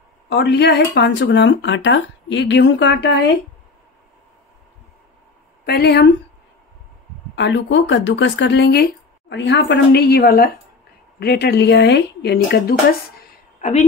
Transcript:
और लिया है 500 ग्राम आटा, ये गेहूं का आटा है। पहले हम आलू को कद्दूकस कर लेंगे। और यहाँ पर हमने ये वाला ग्रेटर लिया है, यानी कद्दूकस। अभी।